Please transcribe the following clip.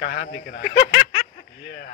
कहाँ दिख रहा है? ये।